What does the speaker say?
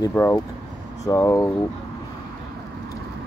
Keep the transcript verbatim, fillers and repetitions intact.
Broke. So.